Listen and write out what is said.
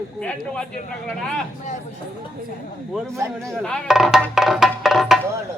வேண்டு வாத்தின்றாங்களடா. ஒரு மணி. தோல்.